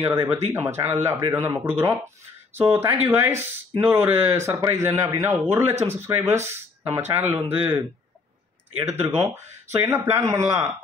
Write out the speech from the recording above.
அப்படிங்கிறத பற்றி நம்ம சேனலில் அப்டேட் வந்து நம்ம கொடுக்குறோம். So thank you guys. இன்னொரு ஒரு சர்ப்ரைஸ் என்ன அப்படின்னா, 1 லட்சம் சப்ஸ்கிரைபர்ஸ் நம்ம சேனல் வந்து எடுத்திருக்கோம். ஸோ என்ன பிளான் பண்ணலாம்?